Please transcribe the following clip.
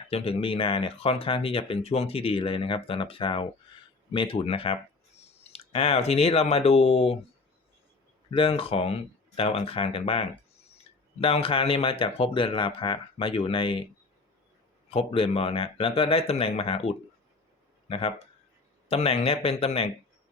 จนถึงมีนาเนี่ยค่อนข้างที่จะเป็นช่วงที่ดีเลยนะครับสำหรับชาว เมถุนนะครับ อ้าวทีนี้เรามาดู เรื่องของดาวอังคารกันบ้าง ดาวอังคารนี่มาจากภพเรือนลาภะมาอยู่ใน ภพเรือนมรณะ แล้วก็ได้ตำแหน่งมหาอุด นะครับ ตำแหน่งนี้เป็นตำแหน่ง